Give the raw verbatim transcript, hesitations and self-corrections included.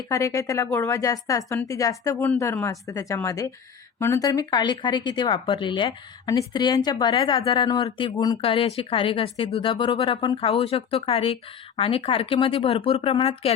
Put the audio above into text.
खारीक आहे त्याला गोडवा जास्त असतो आणि ती जास्त गुणधर्म असतो त्याच्यामध्ये, म्हणून तर मी काळी खारीक इथे वापरलेली आहे. आणि स्त्रियांच्या बऱ्याच आजारांवरती गुणकारी अशी खारीक असते. दुधाबरोबर आपण खाऊ शकतो खारीक आणि खारकीमध्ये भरपूर प्रमाणात कॅल.